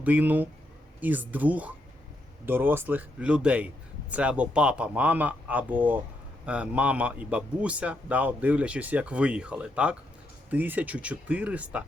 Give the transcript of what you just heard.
Родину із двох дорослих людей. Це або папа, мама, або мама і бабуся, да, от дивлячись, як виїхали, так? 1400.